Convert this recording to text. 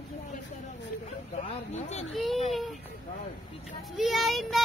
We are in the